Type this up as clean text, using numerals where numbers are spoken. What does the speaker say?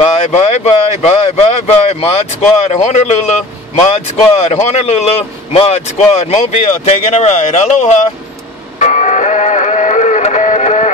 Bye, bye, bye, bye, bye, bye. Mod Squad, Honolulu. Mod Squad, Honolulu. Mod Squad, Mobile, taking a ride. Aloha.